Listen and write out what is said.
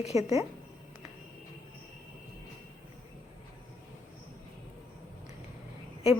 খেতে।